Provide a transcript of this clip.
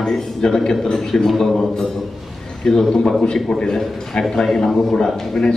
ಜನಕ್ಕೆ ತಲುಪಿಸಿ ಮುಂದೋಗುವಂಥದ್ದು ಇದು ತುಂಬ ಖುಷಿ ಕೊಟ್ಟಿದೆ. ಆ್ಯಕ್ಟ್ರಾಗಿ ನಮಗೂ ಕೂಡ ಅಭಿನಯ.